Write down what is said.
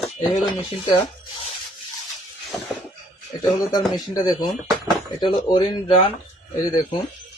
এই হলো মেশিনটা, এটা হলো তার মেশিনটা দেখুন, এটা হলো ওরিন ব্র্যান্ড। এই যে দেখুন।